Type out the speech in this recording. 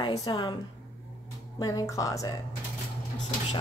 Linen closet. Some